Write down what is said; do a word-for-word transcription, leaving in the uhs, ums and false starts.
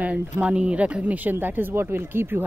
Money, recognition, that is what will keep you.